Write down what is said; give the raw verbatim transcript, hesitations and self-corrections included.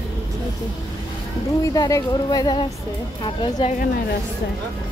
দুই ধারে গরু বাইদা রাখছে, হাঁটার জায়গা নাই রাস্তায়।